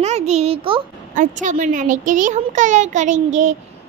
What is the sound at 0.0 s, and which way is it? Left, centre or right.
A child's voice, right.